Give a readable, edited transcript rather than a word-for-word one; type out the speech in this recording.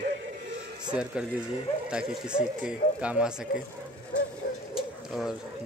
Share कर दीजिए ताकि किसी के काम आ सके। और।